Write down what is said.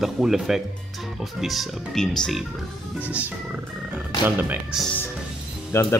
The cool effect of this beam saber. This is for Gundam X. Gundam.